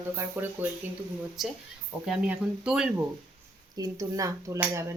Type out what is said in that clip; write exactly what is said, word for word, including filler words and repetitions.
অন্ধকার করে কোয়েল কিন্তু ঘুমোচ্ছে, ওকে আমি এখন তুলবো, কিন্তু না, তোলা যাবে না।